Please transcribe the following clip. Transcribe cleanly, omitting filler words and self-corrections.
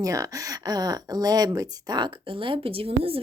Лебедь, так? Лебеді, вони